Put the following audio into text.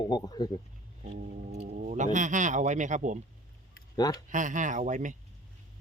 66 โอ้แล้ว55เอาไว้ไหมครับผม นะ 55เอาไว้ไหม?